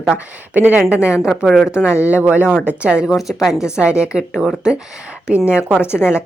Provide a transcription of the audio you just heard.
കേട്ടോ. പിന്നെ 2 നേന്ത്രപ്പഴം എടുത്ത് നല്ലപോലെ ഉടച്ച് അതിൽ കുറച്ച് പഞ്ചസാരയൊക്കെ ഇട്ട് കൊടുത്ത് പിന്നെ കുറച്ച്.